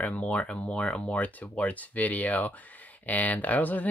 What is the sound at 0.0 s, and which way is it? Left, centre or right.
Speech, left.